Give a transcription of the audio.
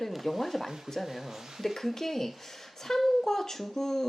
영화에서 많이 보잖아요. 근데 그게 삶과 죽음.